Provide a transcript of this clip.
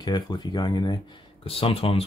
Careful if you're going in there, because sometimes